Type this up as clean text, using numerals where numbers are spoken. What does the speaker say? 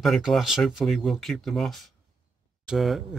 A bit of glass hopefully will keep them off. A